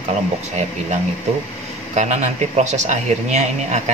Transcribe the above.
Kalau mbok saya bilang itu karena nanti proses akhirnya ini akan